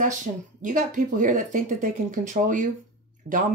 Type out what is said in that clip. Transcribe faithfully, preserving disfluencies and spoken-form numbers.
You got people here that think that they can control you, dominate.